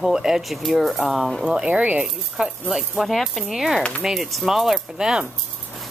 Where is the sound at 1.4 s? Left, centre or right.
Centre.